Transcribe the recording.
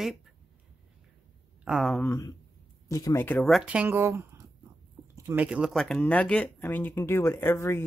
You can make it a rectangle. You can make it look like a nugget. I mean, you can do whatever